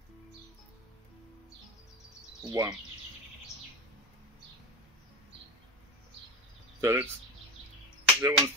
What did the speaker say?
1. So that one's.